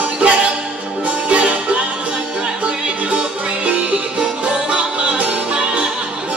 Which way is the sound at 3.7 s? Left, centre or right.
Right.